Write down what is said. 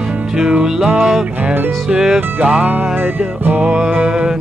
To love and serve God or